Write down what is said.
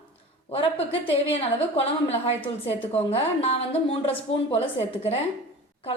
உரப்புக்கு தேவையான அளவு குழம்பு மிளகாய் தூள் சேர்த்துக்கோங்க. நான் வந்து 3.5 ஸ்பூன் போல் சேர்த்துக்கிறேன்.